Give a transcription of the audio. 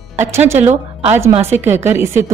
अच्छा चलो, आज माँ से कहकर इसे।